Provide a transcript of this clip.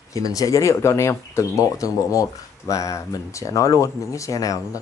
Thì mình sẽ giới thiệu cho anh em từng bộ một và mình sẽ nói luôn những cái xe nào chúng ta.